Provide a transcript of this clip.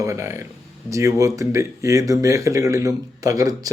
ജീവിതത്തിന്റെ ഏത് മേഖലകളിലും തകർച്ച.